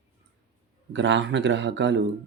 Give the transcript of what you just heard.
గ్రహణ గ్రాహకాలు.